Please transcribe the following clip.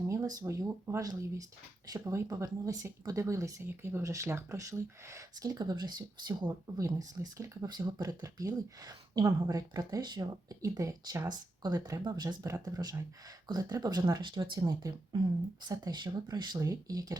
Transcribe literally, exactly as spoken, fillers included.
Свою важливість, щоб ви повернулися і подивилися, який ви вже шлях пройшли, скільки ви вже всього винесли, скільки ви всього перетерпіли. І вам говорять про те, що іде час, коли треба вже збирати врожай, коли треба вже нарешті оцінити все те, що ви пройшли, і які.